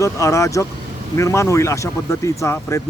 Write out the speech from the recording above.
अराजक निर्माण होईल अशा पद्धतीचा प्रयत्न.